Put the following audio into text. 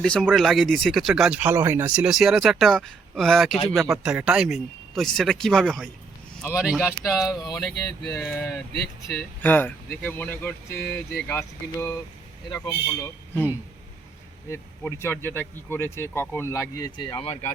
ডিসেম্বরে লাগিয়ে দিই, সেক্ষেত্রে গাছ ভালো হয় না। সিলোসিয়ারে তো একটা কিছু ব্যাপার থাকে, টাইমিং, তো সেটা কিভাবে হয়? আমার এই গাছটা অনেকে দেখছে, হ্যাঁ, দেখে মনে করছে যে গাছগুলো এরকম হলো, এর পরিচর্যাটা কি করেছে, কখন লাগিয়েছে। আমার গাছ।